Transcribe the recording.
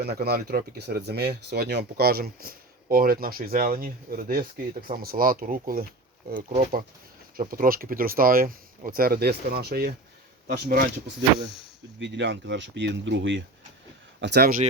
На каналі Тропіки серед зими. Сьогодні вам покажемо огляд нашої зелені, редиски і так само салату, руколи, кропа, що потрошки підростає. Оце редиска наша є. Та, що ми раніше посадили тут дві ділянки, зараз ще підійдемо до другої. А це вже є.